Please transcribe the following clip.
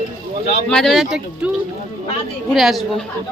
মাঝে মাঝে একটু ঘুরে আসবো।